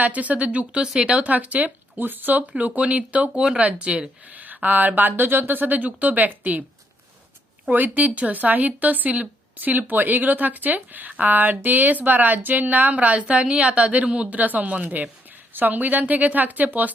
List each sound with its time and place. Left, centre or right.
0.0 s speech: right
2.5 s speech: right
7.7 s speech: right